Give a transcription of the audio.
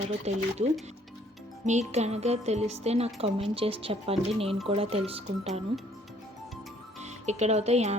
తెలీదు. మీకు కనుక తెలిస్తే నాకు కామెంట్ చేసి చెప్పండి, నేను కూడా తెలుసుకుంటాను. ఇక్కడ అయితే.